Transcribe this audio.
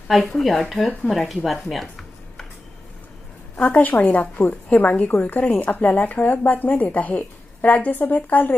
ऐकूया ठळक मराठी बातम्या. आकाशवाणी नागपूर. हेमांगी कुलकर्णी आपल्याला ठळक बातम्या देत आहे. राज्यसभेत काल.